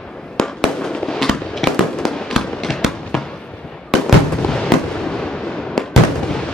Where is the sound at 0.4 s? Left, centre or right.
Centre.